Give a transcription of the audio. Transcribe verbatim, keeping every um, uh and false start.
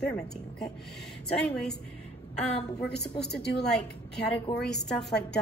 Experimenting, okay? So anyways, um, we're supposed to do like category stuff like.